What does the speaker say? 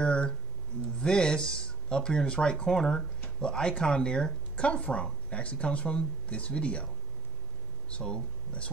This up here in this right corner, the icon there come from? It actually comes from this video. So let's